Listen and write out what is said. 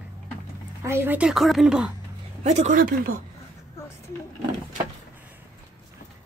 Alright, right there, caught up in the ball. Right there, caught up in the ball.